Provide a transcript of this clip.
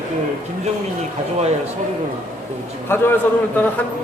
그 김정민이 가져와야 할 서류를 지금 가져갈 서류는 일단은 한국.